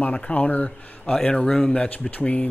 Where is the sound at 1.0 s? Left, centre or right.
Centre.